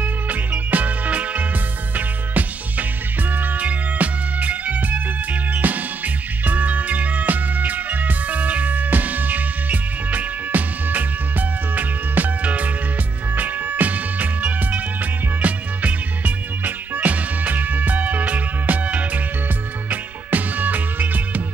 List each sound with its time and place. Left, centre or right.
0.0 s music: right